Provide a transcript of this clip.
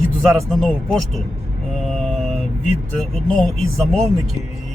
Їду зараз на Нову пошту від одного із замовників.